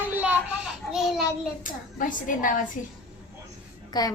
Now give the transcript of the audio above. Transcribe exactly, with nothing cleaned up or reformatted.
लागले लागले तर. म्हशी नावाची काय.